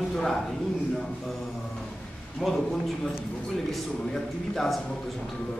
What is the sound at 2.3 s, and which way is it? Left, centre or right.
Speech, centre.